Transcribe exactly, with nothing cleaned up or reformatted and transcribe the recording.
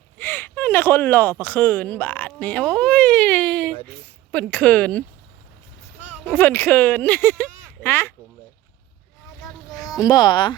น่ะคนหล่อปะเขินบาทนี่โอ้ย เพิ่นเขิน เพิ่นเขิน ฮะ บ่.